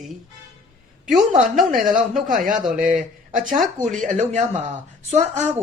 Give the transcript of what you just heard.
ပျိုးမှာနှုတ်နိုင်သလောက်နှုတ်ခရတော့လဲအခြားကူလီအလုံးများမှာစွမ်းအားကို။